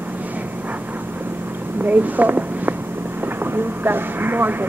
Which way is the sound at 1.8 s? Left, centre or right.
Right.